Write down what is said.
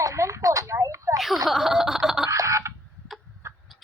แม่งกดไว้สัส